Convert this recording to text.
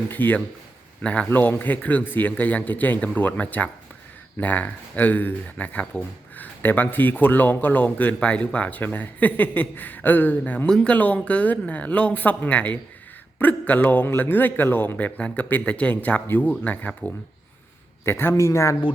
เคียง นะฮะลองแค่เครื่องเสียงก็ยังจะแจ้งตำรวจมาจับ นะเออนะครับผมแต่บางทีคนลองก็ลองเกินไปหรือเปล่าใช่ไหม เออนะมึงก็ลองเกินนะลองซอบไงปรึกก็ลองละเงยก็ลองแบบนั้นก็เป็นแต่แจ้งจับอยู่นะครับผม แต่ถ้ามีงานบุญ